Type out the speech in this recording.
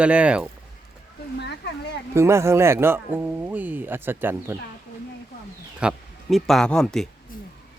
แล้ว เพิ่งมาครั้งแรก เพิ่งมาครั้งแรกเนาะโอ้ยอัศจรรย์เพิ่น ปลาตัวใหญ่ความ ครับ มีปลาพร้อมติ